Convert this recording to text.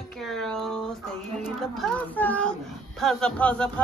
Girls, they the puzzle. Puzzle, puzzle, puzzle.